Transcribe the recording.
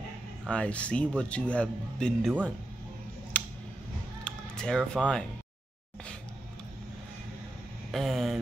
I see what you have been doing. Terrifying. And